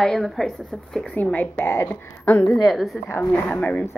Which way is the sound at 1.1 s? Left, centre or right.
Left.